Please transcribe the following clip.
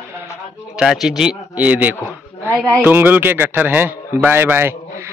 चाची जी ये देखो टुंगल के गट्ठर हैं। Bye bye.